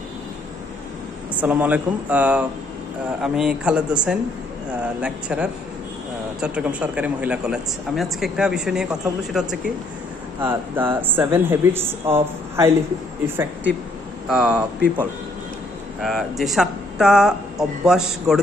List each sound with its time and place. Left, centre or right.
1.4 s speech: centre
14.3 s speech: centre
16.0 s speech: centre